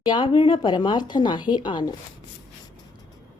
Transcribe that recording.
याविण परमार्थ नाही आन.